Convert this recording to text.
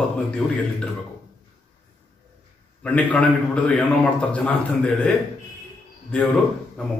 ಅದನ್ನ ದೇವ್ರು ಎಲ್ಲಿಟ್ಟಿರ್ಬೇಕು? ಕಣ್ಣಿಗೆ ಕಾಣಂಗೆ ಇಟ್ಬಿಟ್ಟಿದ್ರೆ ಏನೋ ಮಾಡ್ತಾರೆ ಜನ ಅಂತಂದೇಳಿ ದೇವರು ನಮ್ಮ.